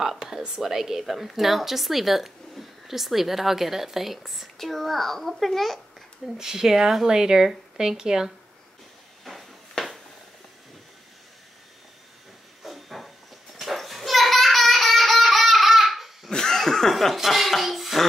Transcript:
Is what I gave him. No, just leave it. Just leave it. I'll get it. Thanks. Do you want to open it? Yeah, later. Thank you.